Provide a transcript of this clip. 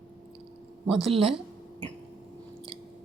முதல்ல.